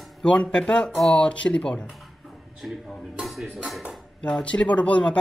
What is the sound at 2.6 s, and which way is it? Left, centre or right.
Speech, centre.